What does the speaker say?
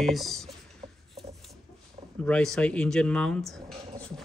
This right side engine mount.